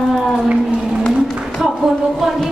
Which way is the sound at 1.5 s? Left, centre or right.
Centre.